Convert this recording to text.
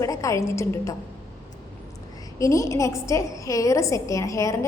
ഇവിടെ കഴിഞ്ഞിട്ടുണ്ട് കേട്ടോ. ഇനി next hair set ചെയ്യണം. ഹെയറിന്റെ